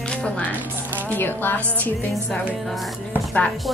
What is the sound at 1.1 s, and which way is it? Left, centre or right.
Speech, left.